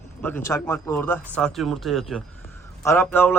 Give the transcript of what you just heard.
Bakın çakmakla orada sahte yumurta yatıyor. Arap yavrular.